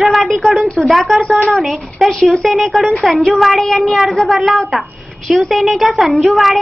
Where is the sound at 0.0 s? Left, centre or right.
Centre.